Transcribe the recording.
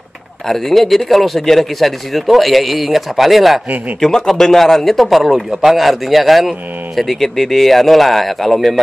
Artinya jadi kalau sejarah kisah di situ tuh ya ingat sapalih lah. Cuma kebenarannya tuh perlu jua pang, artinya kan sedikit di anu lah ya, kalau memang.